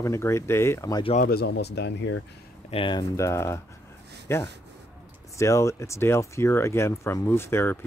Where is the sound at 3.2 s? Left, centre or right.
Left.